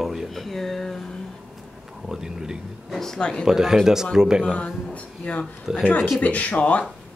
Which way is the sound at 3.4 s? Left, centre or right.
Centre.